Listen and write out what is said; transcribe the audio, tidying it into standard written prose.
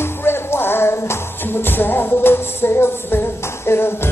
Red wine to a traveling salesman in a